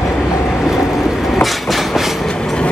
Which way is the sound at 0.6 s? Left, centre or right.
Centre.